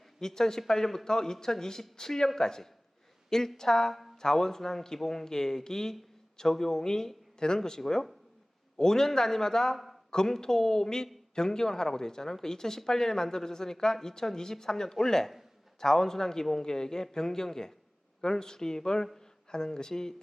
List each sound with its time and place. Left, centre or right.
0.2 s speech: centre
9.7 s a sound: centre
10.2 s speech: centre